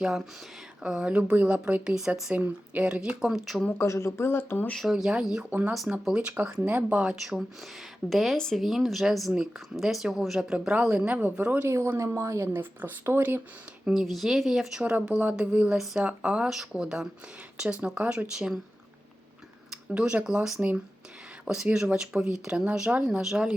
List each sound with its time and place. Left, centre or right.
0.8 s a woman's voice: centre
3.2 s speech: centre
3.8 s speech: left
4.9 s a woman's voice: centre
5.5 s speech: right
5.7 s speech: centre
6.1 s a woman's voice: centre
7.1 s a woman's voice: centre; by 11.7 s right
11.7 s speech: right
12.5 s speech: right
13.8 s a woman's voice: centre
20.0 s a woman's voice: centre